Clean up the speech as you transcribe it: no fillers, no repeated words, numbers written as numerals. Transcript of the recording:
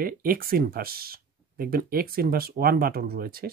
X inverse, দেখবেন x inverse 1 button রয়েছে।